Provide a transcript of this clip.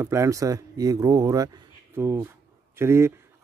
Plants है ये grow हो रहा है। तो चलिए।